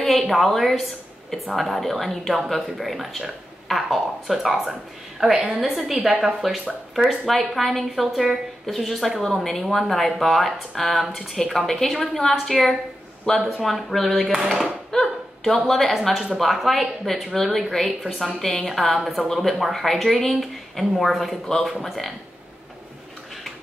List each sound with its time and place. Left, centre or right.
0.0 s a woman's voice: centre
5.3 s a woman's voice: centre
13.3 s speech: centre
13.6 s a woman's voice: centre
14.6 s a sound: centre
15.9 s a woman's voice: centre